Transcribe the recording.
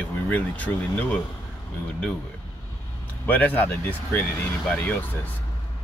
If we really truly knew it, we would do it. But that's not to discredit anybody else that's